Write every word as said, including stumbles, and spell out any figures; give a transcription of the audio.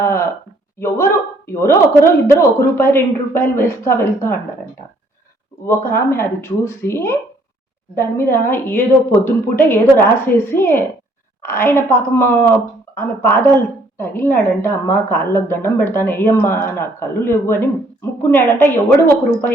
ఎవరు ఎవరో ఒకరో ఇద్దరు ఒక రూపాయి రెండు రూపాయలు వేస్తా వెళ్తా అన్నారంట. ఒక ఆమె అది చూసి దాని మీద ఏదో పొద్దున పూట ఏదో రాసేసి ఆయన పాపం ఆమె పాదాలు తగిలినాడంట. అమ్మ కాళ్ళకు దండం పెడతాను వేయమ్మా, నా కళ్ళు లేవు అని ముక్కున్నాడంట. ఎవడు ఒక రూపాయి.